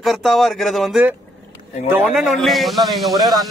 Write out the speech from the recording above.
கர்த்தாவா இருக்கிறது வந்து the one and only. எங்க ஒரே ஒரு.